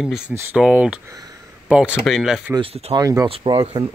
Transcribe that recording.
Misinstalled, bolts have been left loose, the timing belt's broken.